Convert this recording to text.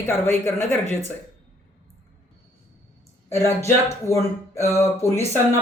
कारवाई करणं गरजेचं आहे. राज्यात पोलिसांना.